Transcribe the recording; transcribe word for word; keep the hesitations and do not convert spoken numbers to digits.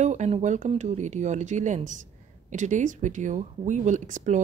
Hello and welcome to Radiology Lens. In today's video, we will explore